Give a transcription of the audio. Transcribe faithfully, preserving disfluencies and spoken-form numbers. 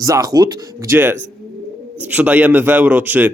Zachód, gdzie sprzedajemy w euro czy